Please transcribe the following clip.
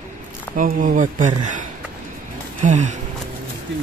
Allahu Akbar.